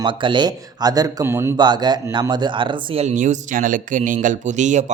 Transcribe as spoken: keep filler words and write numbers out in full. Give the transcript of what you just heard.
மக்களே, அதற்கு முன்பாக நமது அரசியல் நியூஸ் சேனலுக்கு நீங்கள் புதிய.